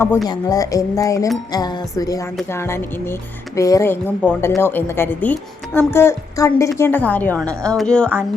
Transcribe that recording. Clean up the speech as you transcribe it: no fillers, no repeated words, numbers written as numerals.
അപ്പോൾ ഞങ്ങൾ എന്തായാലും സൂര്യകാന്തി കാണാൻ ഇനി വേറെ എങ്ങും പോണ്ടല്ലോ എന്ന് കരുതി നമുക്ക് കണ്ടിരിക്കേണ്ട കാര്യമാണ്. ഒരു